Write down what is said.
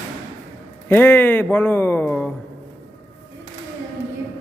হে বলো।